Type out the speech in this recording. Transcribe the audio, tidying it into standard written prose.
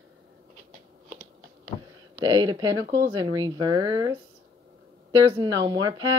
The Eight of Pentacles in reverse. There's no more past.